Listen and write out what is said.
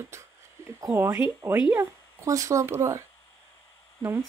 Corre, olha. Quantos quilômetros por hora? Não.